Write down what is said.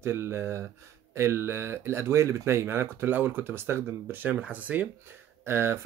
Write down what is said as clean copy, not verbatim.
الأدوية اللي بتنيم. يعني أنا كنت الأول كنت بستخدم برشام الحساسية.